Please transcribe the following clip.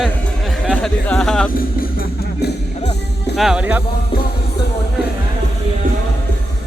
สวัสดีครับ สวัสดีครับ